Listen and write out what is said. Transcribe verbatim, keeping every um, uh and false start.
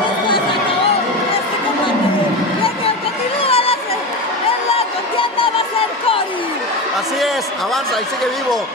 Se acabó este combate. Y el que continúa la, en la contienda va a ser Cory. Así es, avanza y sigue vivo.